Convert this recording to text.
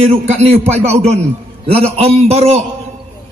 Ruh katne u paidbah u don, lada ym baroh.